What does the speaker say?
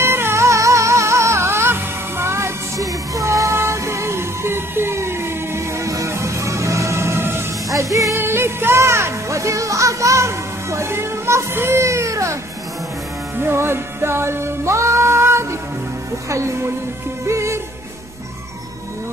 راح ما عادش فاضل كتير. ادي اللي كان وادي القدر وادي المصير، نودع الماضي وحلمه الكبير.